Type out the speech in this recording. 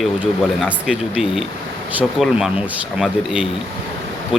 হুজুর বলেন, আজকে যদি সকল মানুষ আমাদের এই